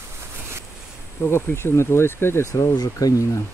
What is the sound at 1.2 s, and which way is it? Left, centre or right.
Speech, left.